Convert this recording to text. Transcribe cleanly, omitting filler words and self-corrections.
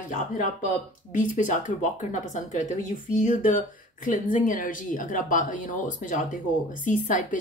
या फिर आप बीच पे जाकर वॉक करना पसंद करते हो, you feel the cleansing energy अगर आप उसमें जाते हो, सी साइड पे।